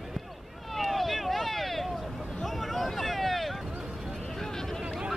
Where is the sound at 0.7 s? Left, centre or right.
Centre.